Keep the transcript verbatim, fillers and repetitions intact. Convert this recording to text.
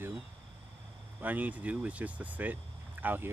Do. What I need to do is just to sit out here.